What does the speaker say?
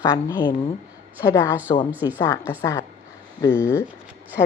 ฝันเห็นชฎาสวมศีรษะกษัตริย์ หรือช